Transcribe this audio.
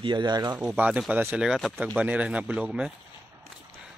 दिया जाएगा, वो बाद में पता चलेगा। तब तक बने रहना ब्लॉग में।